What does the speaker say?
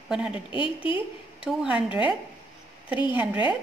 180, 200, 300.